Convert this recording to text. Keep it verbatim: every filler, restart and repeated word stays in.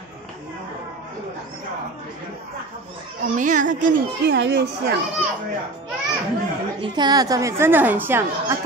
我没有，他跟你越来越像。你看他的照片，真的很像啊。